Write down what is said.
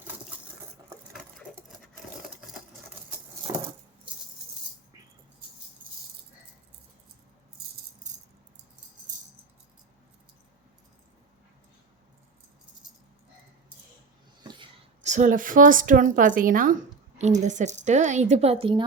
So இதில் first one பார்த்தீங்கன்னா இந்த செட்டு. இது பார்த்தீங்கன்னா.